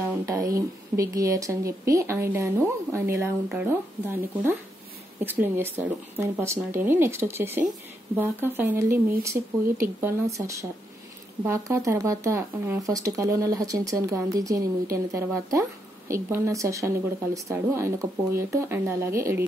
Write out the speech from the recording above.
ఉంటాయి, big years అని చెప్పి ఆయన ఎలా ఉంటాడో దాన్ని కూడా ఎక్స్ప్లెయిన్ చేస్తాడు ఆయన పర్సనాలిటీని. నెక్స్ట్ వచ్చేసి Baka finally meets a poet Iqbal Sarshar. Baka తర్వాత ఫస్ట్ కలోనల్ హచిన్సన్ గాంధీజీని మీట్ అయిన తర్వాత ఇక్బాల్ సర్షార్ని కూడా కలుస్తాడు. ఆయన ఒక పోయెట్ అండ్ అలాగే ఎడిటర్.